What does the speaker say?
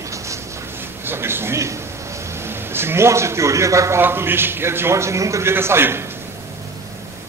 Isso aqui sumir, esse monte de teoria vai para lá do lixo, que é de onde nunca devia ter saído.